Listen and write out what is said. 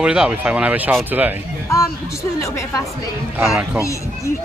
Cover it up if I want to have a shower today? Just with a little bit of Vaseline. All right, cool.